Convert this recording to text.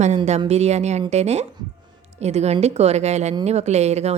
మనం దమ్ బిర్యానీ అంటేనే ఇదిగోండి కూరగాయలన్నీ ఒక లేయర్గా.